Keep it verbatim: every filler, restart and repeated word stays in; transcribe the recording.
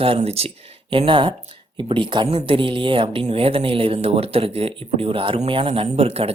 இருந்துச்சு. ஏன்னா இப்படி கண்ணு தெரியலையே அப்படின்னு வேதனையில் இருந்த ஒருத்தருக்கு இப்படி ஒரு அருமையான நண்பர் கிட.